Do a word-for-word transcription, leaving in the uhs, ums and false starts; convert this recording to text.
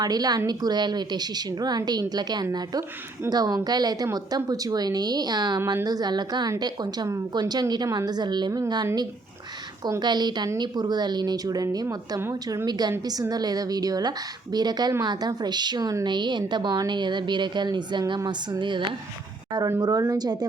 వాడిలో అన్ని కూరగాయలు పెట్టేసేసిండ్రు, అంటే ఇంట్లోకే అన్నట్టు. ఇంకా వంకాయలు అయితే మొత్తం పుచ్చిపోయినాయి, మందు చల్లక, అంటే కొంచెం కొంచెం గిట మందు చల్లలేము. ఇంకా అన్ని వంకాయలు ఇటు అన్ని పురుగు తగిలినాయి చూడండి మొత్తము. చూడండి, మీకు కనిపిస్తుందో లేదో వీడియోలో. బీరకాయలు మాత్రం ఫ్రెష్గా ఉన్నాయి, ఎంత బాగున్నాయి కదా బీరకాయలు, నిజంగా మస్తు ఉంది కదా. రెండు మూడు రోజుల నుంచి అయితే.